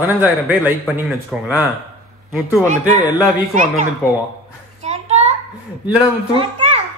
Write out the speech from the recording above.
15,000 பேர் லைக் பண்ணீங்கன்னு வச்சுக்கோங்களேன், முத்து வந்துட்டு எல்லா வீக்கும் வந்து வந்துட்டு போவான். இல்லடா முத்து?